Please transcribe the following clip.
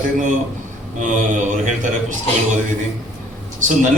ಅವ್ರು ಹೇಳ್ತಾರೆ, ಪುಸ್ತಕಗಳು ಓದಿದ್ದೀನಿ. ಸೊ ನನಗೆ.